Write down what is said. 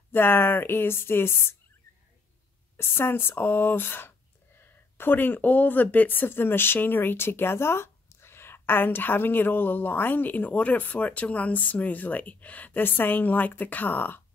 There is this sense of putting all the bits of the machinery together and having it all aligned in order for it to run smoothly. They're saying like the car.